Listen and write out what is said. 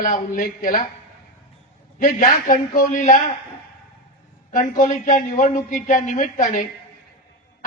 उल्लेख केला की ज्या कणकवलीच्या निवडणुकीच्या निमित्ताने.